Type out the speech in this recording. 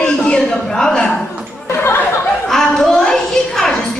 Дідо, правда? А той і каже.